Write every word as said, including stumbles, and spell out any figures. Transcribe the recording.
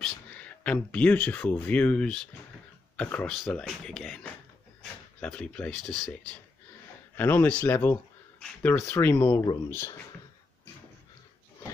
And beautiful views across the lake again. Lovely place to sit. And on this level there are three more rooms.